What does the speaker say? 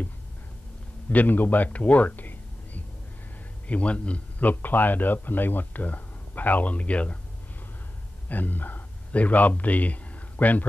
Didn't go back to work. He went and looked Clyde up, and they went to palling together. And they robbed the Grand.